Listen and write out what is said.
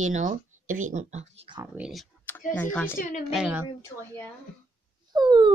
You know, if you can, oh, you can't really. No, you can't. Just doing a mini room tour here. Ooh.